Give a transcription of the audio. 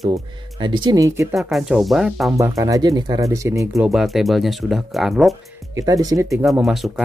Nah, di sini kita akan coba tambahkan aja nih, karena di sini global table-nya sudah ke unlock, kita di sini tinggal memasukkan.